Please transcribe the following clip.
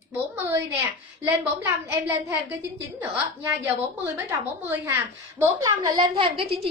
40 nè, lên 45 em lên thêm cái 99 nữa nha, giờ 40 mới tròn 40 hà. 45 là lên thêm cái 99.